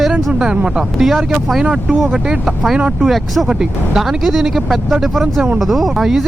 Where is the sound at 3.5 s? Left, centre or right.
Centre.